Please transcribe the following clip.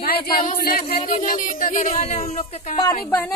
हम लोग के पानी बहने।